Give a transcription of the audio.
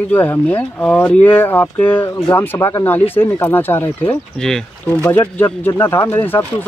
जो है हमने और ये आपके ग्राम सभा का नाली से निकालना चाह रहे थे जी। तो बजट जब जितना था मेरे हिसाब से।